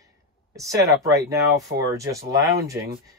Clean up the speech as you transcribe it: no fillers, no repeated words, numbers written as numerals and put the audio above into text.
It's set up right now for just lounging.